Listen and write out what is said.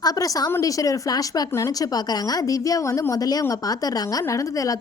அப்புறம் சாமுண்டீஸ்வரி ஒரு ஃப்ளாஷ்பேக் நினச்சி பார்க்குறாங்க. திவ்யா வந்து முதல்ல அவங்க பார்த்துடுறாங்க. நடந்தது எல்லாத்தையும்.